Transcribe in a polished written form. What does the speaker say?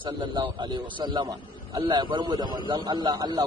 Sallallahu alaihi wasallama. Allah ya bar mu da manzon Allah. Allah.